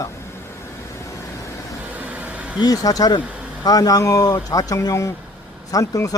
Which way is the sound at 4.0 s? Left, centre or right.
Left.